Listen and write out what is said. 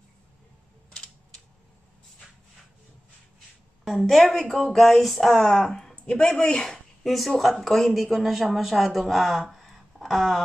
And there we go, guys. Iba-iba yung sukat ko. Hindi ko na siya masyadong